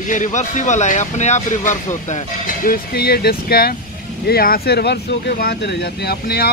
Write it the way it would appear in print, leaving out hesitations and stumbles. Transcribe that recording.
ये रिवर्सिबल है, अपने आप रिवर्स होता है। जो इसके ये डिस्क है ये यहाँ से रिवर्स होके वहाँ चले जाते हैं, अपने आप।